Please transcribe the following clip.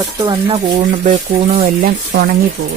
പുറത്ത് വന്ന കൂണും എല്ലാം ഉണങ്ങിപ്പോകും.